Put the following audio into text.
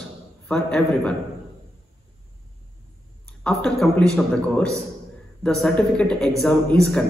For everyone. After completion of the course, the certificate exam is conducted.